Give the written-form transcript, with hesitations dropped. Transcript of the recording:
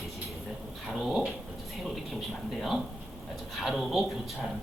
제시해야 가로, 그렇죠. 세로 이렇게 보시면 안 돼요. 그렇죠. 가로로 교차하는.